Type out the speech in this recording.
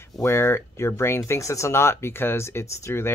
where your brain thinks it's a knot because it's through there.